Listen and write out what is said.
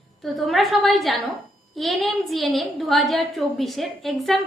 তো তোমরা সবাই জানো, এএনএম জিএনএম 2024-এর এক্সাম।